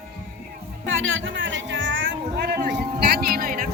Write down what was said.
มาเดินเข้ามาเลยจ้าหมูทอดอร่อยอยู่ด้านนี้เลยนะคะ